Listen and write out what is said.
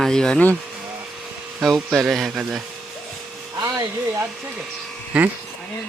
જેવા નહીં, હવે ઉપર રહે કદાચ. હા, એ યાદ છે કે? હે.